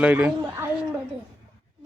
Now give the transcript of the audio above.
അതിൽ? 50.